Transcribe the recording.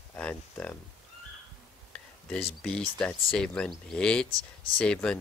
And this beast had seven heads, seven